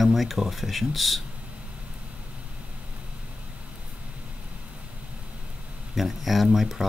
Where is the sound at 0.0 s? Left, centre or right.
Centre.